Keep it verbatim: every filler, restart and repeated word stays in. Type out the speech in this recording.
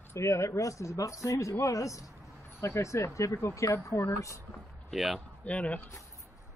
So yeah, that rust is about the same as it was. Like I said, typical cab corners. Yeah. You know.